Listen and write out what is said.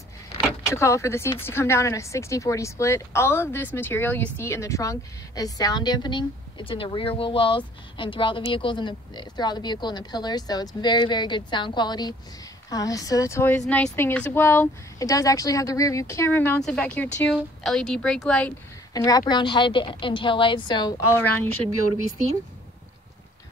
To call for the seats to come down in a 60-40 split. All of this material you see in the trunk is sound dampening. It's in the rear wheel wells and throughout the vehicles and throughout the vehicle and the pillars, so it's very, very good sound quality. So that's always a nice thing as well. It does actually have the rear view camera mounted back here too, LED brake light and wraparound head and tail lights, so all around you should be able to be seen.